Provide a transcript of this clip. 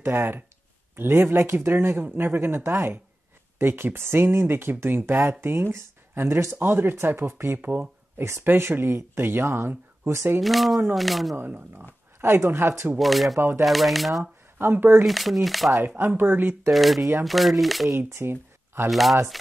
That live like if they're never gonna die. They keep sinning, they keep doing bad things. And there's other type of people, especially the young, who say, no, no, no, no, no, no. I don't have to worry about that right now. I'm barely 25, I'm barely 30, I'm barely 18. Alas,